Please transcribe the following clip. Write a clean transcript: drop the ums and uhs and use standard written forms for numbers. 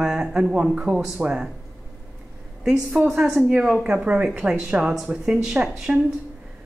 And one coarseware. These 4,000-year-old gabbroic clay shards were thin-sectioned,